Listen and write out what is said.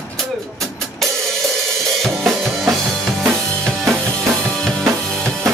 Two.